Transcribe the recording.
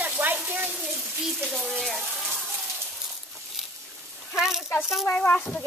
Right here isn't as deep as over there. I almost got stung by a wasp again.